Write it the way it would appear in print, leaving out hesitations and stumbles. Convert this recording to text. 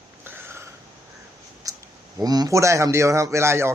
ผมพูดได้คำเดียวครับ เวลาจะออก